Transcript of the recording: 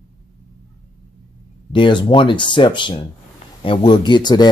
There's one exception, and we'll get to that.